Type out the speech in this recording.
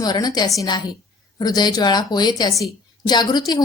स्मरण त्यासी नाही. हृदय ज्वाळा होये त्यासी, जागृती.